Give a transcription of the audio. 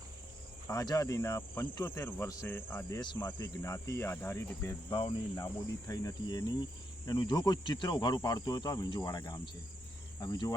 આઝાદીના 75 વર્ષે આ દેશમાંથી જ્ઞાતિ આધારિત ભેદભાવની નાબૂદી થઈ નથી. એનું જો કોઈ ચિત્ર ઉઘાડું પાડતું હોય તો આ વિંઝુવાડા ગામ છે. આ વિંઝુવાડા.